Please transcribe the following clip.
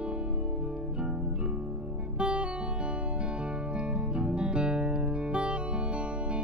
(no speech)